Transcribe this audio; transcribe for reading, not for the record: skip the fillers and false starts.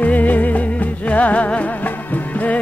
Ella.